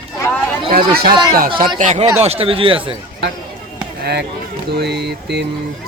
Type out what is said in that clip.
4, 7টা, 7টা, এখনো 10টা বিজয়ী আছে। 1, 2, 3।